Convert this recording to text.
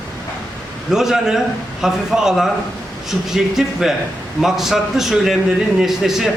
Lozan'ı hafife alan subjektif ve maksatlı söylemlerin nesnesi.